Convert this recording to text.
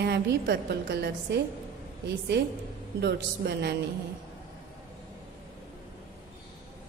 यहाँ भी purple colour से इसे डॉट्स बनाने हैं।